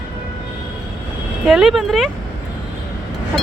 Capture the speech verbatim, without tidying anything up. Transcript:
ಎಲ್ಲಿ ಬಂದ್ರಿ?